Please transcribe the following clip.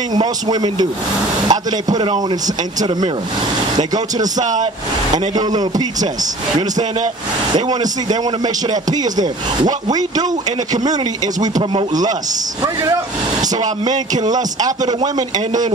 Most women do after they put it on into the mirror. They go to the side and they do a little pee test. You understand that? They want to see, they want to make sure that pee is there. What we do in the community is we promote lust. Bring it up. So our men can lust after the women and then